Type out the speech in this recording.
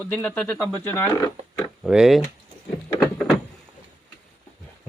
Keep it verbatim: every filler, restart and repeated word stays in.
Din na tayo tambatsyonan. Wen.